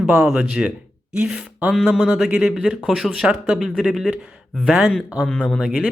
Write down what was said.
Bağlacı if anlamına da gelebilir, koşul şart da bildirebilir. When anlamına gelip.